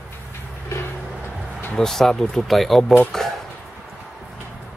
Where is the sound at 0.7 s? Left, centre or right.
Left.